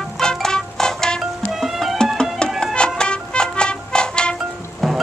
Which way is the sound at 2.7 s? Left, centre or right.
Centre.